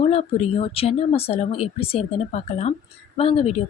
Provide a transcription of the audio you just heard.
சோளா பூரியும் சன்னா மசாலாவும் எப்படி செய்கிறதுன்னு பார்க்கலாம். வாங்க வீடியோ.